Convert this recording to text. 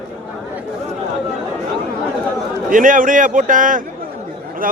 என்னையா விடையா போட்டேன்.